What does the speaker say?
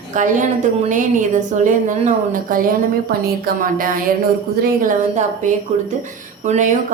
கல்யாணத்துக்கு முன்னே நீ இதை சொல்லியிருந்தேன்னா நான் உன்னை கல்யாணமே பண்ணியிருக்க மாட்டேன். 200 குதிரைகளை வந்து அப்பயே கொடுத்து உன்னையும்.